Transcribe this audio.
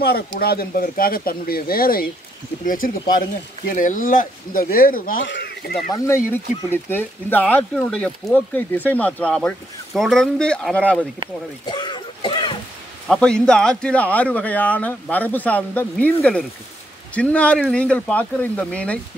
மாறக்கூடாது என்பதற்காக தன்னுடைய வேரை இப்படி வச்சிருக்கு பாருங்க. கீழே எல்லாம் இந்த வேறு தான் இந்த மண்ணை இறுக்கி பிடித்து இந்த ஆற்றினுடைய போக்கை திசை மாற்றாமல் தொடர்ந்து அமராவதிக்கு போக வைக்கும். அப்ப இந்த ஆற்றில் 6 வகையான மரபு சார்ந்த மீன்கள் இருக்கு. சின்னாரில் நீங்கள் பார்க்கிற இந்த மீனை